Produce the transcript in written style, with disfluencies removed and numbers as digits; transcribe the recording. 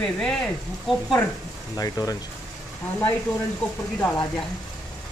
वे copper. Light orange. हाँ, light orange copper की डाला जा है।